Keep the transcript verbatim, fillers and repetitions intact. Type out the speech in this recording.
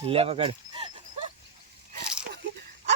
લે પકડ.